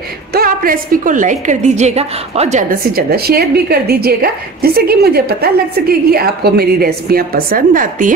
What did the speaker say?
तो आप रेसिपी को लाइक कर दीजिएगा और ज़्यादा से ज़्यादा शेयर भी कर दीजिएगा, जिससे कि मुझे पता लग सके कि आपको मेरी रेसिपियां पसंद आती हैं।